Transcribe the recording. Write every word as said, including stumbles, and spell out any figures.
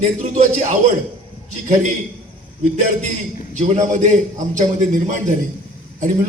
नेतृत्वाची आवड जी खरी विद्यार्थी जीवनामध्ये आमच्यामध्ये निर्माण झाली आणि म्हणून.